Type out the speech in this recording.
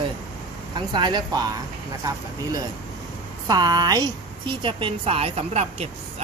ทั้งซ้ายและขวานะครับแบบนี้เลย สายที่จะเป็นสายสำหรับเก็บ